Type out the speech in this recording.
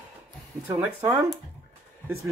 Until next time, it's been